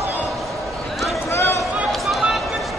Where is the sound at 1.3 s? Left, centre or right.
Left.